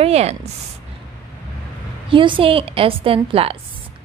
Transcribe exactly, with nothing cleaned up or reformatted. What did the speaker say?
Experience using S ten Plus.